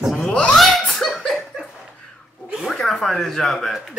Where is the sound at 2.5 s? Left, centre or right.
Centre.